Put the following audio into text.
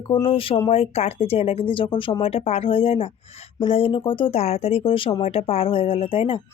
কোনো সময় কাটতে চায় না, কিন্তু যখন সময়টা পার হয়ে যায় না, মনে হয় যেন কত তাড়াতাড়ি করে সময়টা পার হয়ে গেল, তাই না?